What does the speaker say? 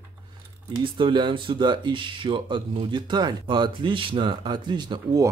И вставляем сюда еще одну деталь. Отлично, отлично. О,